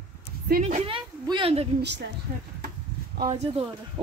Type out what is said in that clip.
Seninkine bu yönde binmişler. Hep. Ağaca doğru.